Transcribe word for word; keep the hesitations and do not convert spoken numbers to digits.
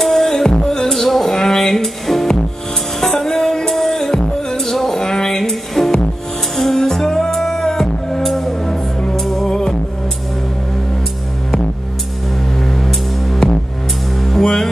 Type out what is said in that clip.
Mind was on me. And your mind was on me. And I floor. When.